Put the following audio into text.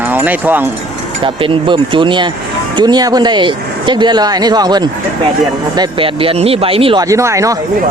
เอาในท้องก็เป็นเบิ่มจูเนียร์จูเนียร์เพิ่นได้จักเดือนแล้วไอ้ในท้องเพิ่น 8 เดือนครับ ได้8 เดือนมีใบมีหลอดอยู่เนาะไอ้เนาะ